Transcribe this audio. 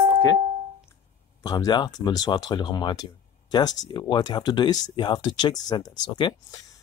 Okay, ብከምዚኣ ትመልስዋ ትኽእሉ ኢኹም ማለት እዩ። Just what you have to do is you have to check the sentence, okay?